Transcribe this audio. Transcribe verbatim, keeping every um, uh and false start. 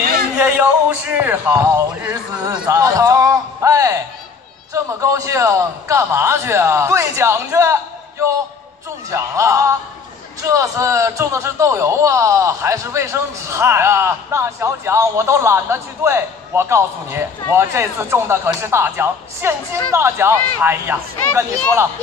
今天又是好日子，咱老头儿，哎，这么高兴干嘛去啊？兑奖去。哟，中奖了！啊！这次中的是豆油啊，还是卫生纸啊？那小奖我都懒得去兑。我告诉你，我这次中的可是大奖，现金大奖。哎呀，不跟你说了。